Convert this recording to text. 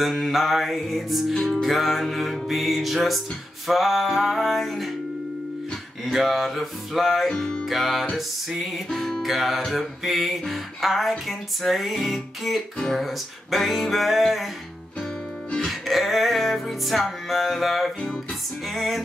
The night's gonna be just fine. Gotta fly, gotta see, gotta be. I can take it, 'cause baby, every time I love you, it's in.